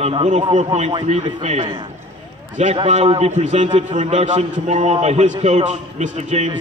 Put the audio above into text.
On 104.3 The Fan. Zach Bye will be presented for induction tomorrow by his coach, Mr. James.